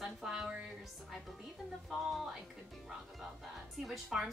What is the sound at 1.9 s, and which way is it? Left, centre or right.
Speech, centre.